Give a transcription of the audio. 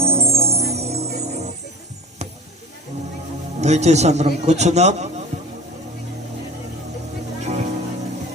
దయచేసి అందరం కూర్చుందాం.